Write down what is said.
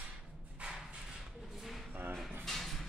All right.